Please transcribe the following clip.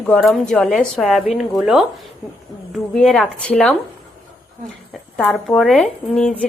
গরম জলে সয়াবিনগুলো ডুবিয়ে রাখছিলাম। তারপরে।